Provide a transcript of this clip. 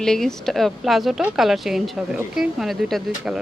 লেগিংসটা প্লাজোটাও colour change হবে। ওকে, মানে দুইটা দুই কালার।